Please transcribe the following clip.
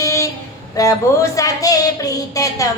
પ્રભુ સાથે પ્રીત.